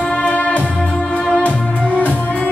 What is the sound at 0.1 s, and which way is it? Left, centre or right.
Music, left.